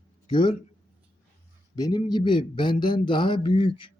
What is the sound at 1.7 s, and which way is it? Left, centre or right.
A man's voice, centre.